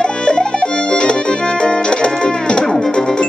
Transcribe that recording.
(no speech)